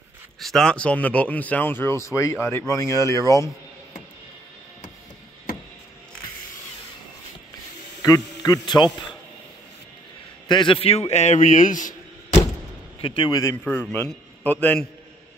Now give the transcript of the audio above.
Starts on the button, sounds real sweet. I had it running earlier on. Good, good top. There's a few areas could do with improvement, but then